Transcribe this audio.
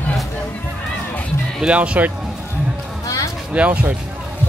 Bili akong short. Ha? Bili akong short.